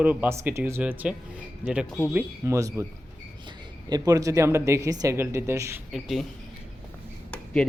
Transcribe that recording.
Basket use হয়েছে, যেটা খুবই মজবুত। এরপর যদি আমরা দেখি সাইকেলটিতে একটি।